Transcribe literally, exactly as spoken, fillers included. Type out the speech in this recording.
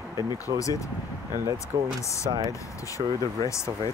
Let me close it and let's go inside to show you the rest of it.